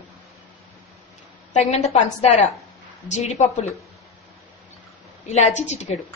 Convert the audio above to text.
తగినంత పంచదార, జీడిపప్పులు, ఇలాచి చిటికెడు.